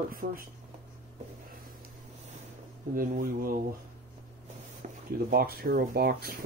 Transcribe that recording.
First, and then we will do the Boxed Hero box.